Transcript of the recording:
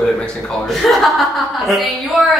Good at mixing colors. Saying you are